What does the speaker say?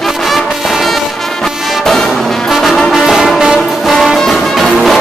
(no speech)